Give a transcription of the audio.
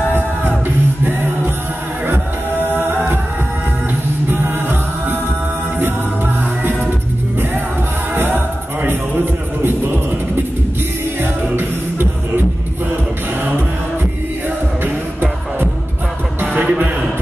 All right, y'all, let's have a little fun. Take it down.